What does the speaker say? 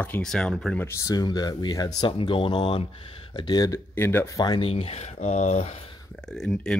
Knocking sound and pretty much assumed that we had something going on. I did end up finding in